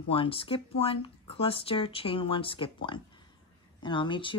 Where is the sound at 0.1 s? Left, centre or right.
Centre.